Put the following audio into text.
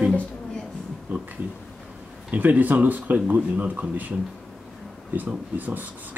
Yes. Okay. In fact, this one looks quite good, you know, the condition. It's not.